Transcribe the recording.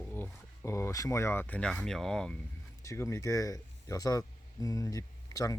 심어야 되냐 하면 지금 이게 6잎장.